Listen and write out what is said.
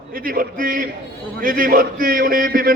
ইতিমধ্যে উনি বিভিন্ন।